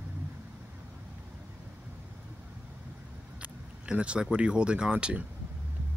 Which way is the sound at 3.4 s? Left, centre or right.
Centre.